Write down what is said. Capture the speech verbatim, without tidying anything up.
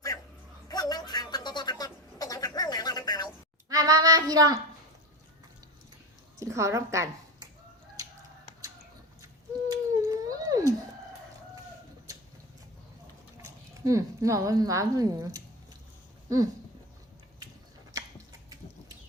เพื่อนนั่งข้างกันแก่ๆครับแต่เป็นหยังครับมองหน้าแล้วน้ำตาไหล มามามาพี่น้อง กินข้าวร่วมกัน อืม อืมหน่อมันหวานขึ้น อืม